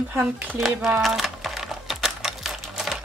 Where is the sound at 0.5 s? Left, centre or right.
Centre.